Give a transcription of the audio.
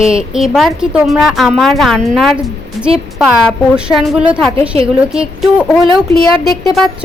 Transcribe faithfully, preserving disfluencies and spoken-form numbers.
এবার কি তোমরা আমার রান্নার যে পোর্শনগুলো থাকে সেগুলো কি একটু হলেও ক্লিয়ার দেখতে পাচ্ছ?